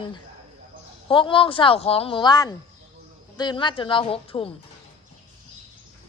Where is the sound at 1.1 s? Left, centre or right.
Centre.